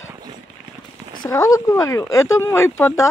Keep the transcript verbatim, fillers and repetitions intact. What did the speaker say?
Сразу говорю, это мой подарок.